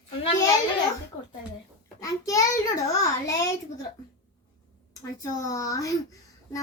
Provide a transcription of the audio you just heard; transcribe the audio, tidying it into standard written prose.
ನಮ್ಗೆ ಅಲ್ಲಿ ಕೊಡ್ತಾ ಇದ್ದಾರೆ. ನಾನು ಕೇಳಿಡು ಅಲ್ಲೇ ಕೂತ್ರು. ಸೊ.